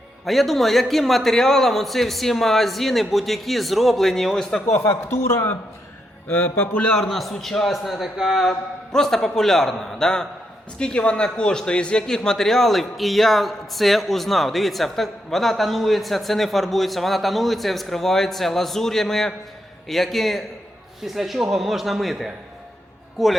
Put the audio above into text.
А я думаю, яким матеріалом оці всі магазини, бутіки зроблені, ось така фактура, популярна, сучасна, така, просто популярна. Да? Скільки вона коштує, з яких матеріалів, і я це узнав. Дивіться, вона тонується, це не фарбується, вона тонується і вскривається лазурями, які після чого можна мити. Колір.